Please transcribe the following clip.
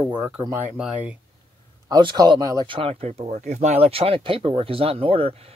Work, or my I'll just call it my electronic paperwork. If my electronic paperwork is not in order,